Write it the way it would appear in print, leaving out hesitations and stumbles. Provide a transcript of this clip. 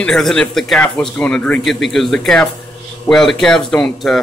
Than if the calf was going to drink it, because the calf, well, the calves don't.